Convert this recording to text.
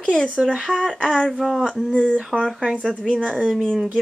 Okej, så det här är vad ni har chans att vinna i min.